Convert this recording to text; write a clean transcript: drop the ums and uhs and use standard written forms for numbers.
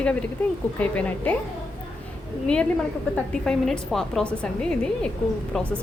విరిగితే ఇంక కుక్ అయిపోయినట్టే. నియర్లీ మనకు ఒక 35 మినిట్స్ ప్రాసెస్ అండి ఇది, ఎక్కువ ప్రాసెస్.